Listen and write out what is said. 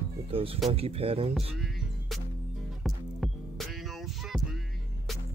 With those funky patterns.